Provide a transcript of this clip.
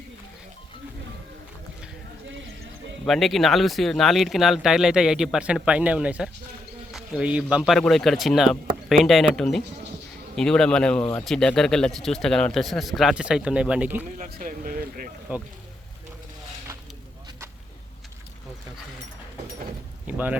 బండికి నాలుగిటికి నాలుగు టైర్లు అయితే 80% పైనే ఉన్నాయి సార్. ఈ బంపర్ కూడా ఇక్కడ చిన్న పెయింట్ అయినట్టుంది. ఇది కూడా మనం వచ్చి దగ్గరికి వెళ్ళి వచ్చి చూస్తే కనబడుతుంది సార్. స్క్రాచెస్ అవుతున్నాయి బండికి. 9,80,000 రేట్. ఓకే. ఈ బానట్.